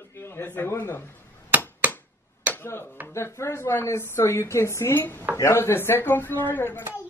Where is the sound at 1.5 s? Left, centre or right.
Right.